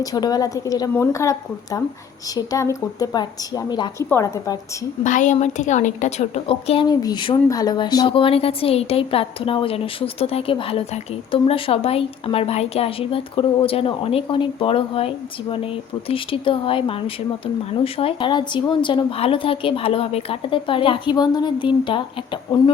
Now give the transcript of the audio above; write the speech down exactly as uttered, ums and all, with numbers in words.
ছোটোবেলা থেকে যেটা মন খারাপ করতাম সেটা আমি করতে পারছি, আমি রাখি পরাতে পারছি। ভাই আমার থেকে অনেকটা ছোট, ওকে আমি ভীষণ ভালোবাসি। ভগবানের কাছে এইটাই প্রার্থনা, ও যেন সুস্থ থাকে, ভালো থাকে। তোমরা সবাই আমার ভাইকে আশীর্বাদ করো, ও যেন অনেক অনেক বড় হয়, জীবনে প্রতিষ্ঠিত হয়, মানুষের মতন মানুষ হয়, সারা জীবন যেন ভালো থাকে, ভালোভাবে কাটাতে পারে। রাখি বন্ধনের দিনটা একটা অন্য।